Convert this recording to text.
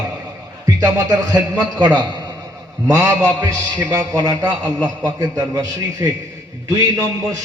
পিতামাতার খেদমত করা, মা বাপের সেবা করাটা আল্লাহ পাকের দরবার শরীফে 2 নম্বর।